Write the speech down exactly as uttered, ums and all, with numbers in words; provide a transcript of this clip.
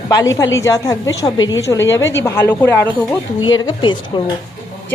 বালি ফালি যা থাকবে সব বেরিয়ে চলে যাবে। দিয়ে ভালো করে আরও ধোবো, ধুয়ে এটাকে পেস্ট করবো।